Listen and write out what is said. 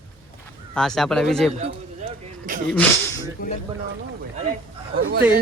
આ છે આપણા વિજય.